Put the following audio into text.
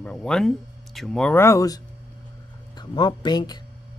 Number 1, 2 more rows. Come on, Pink.